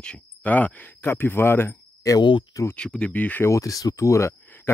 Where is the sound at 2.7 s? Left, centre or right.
Centre.